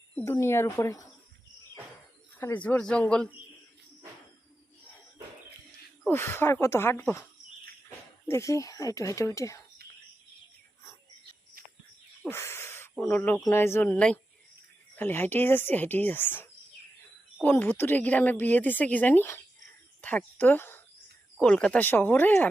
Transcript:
দুনিয়ার উপরে খালি ঝোর জঙ্গল। উফ, আর কত হাঁটবো দেখি একটু হেঁটে উঠে। উফ, কোনো লোক নাই, জন নাই, খালি হাঁটেই যাচ্ছি, হাঁটেই যাচ্ছি। কোন ভুতুরে গ্রামে বিয়ে দিছে কি জানি, থাকতো কলকাতা শহরে। আর।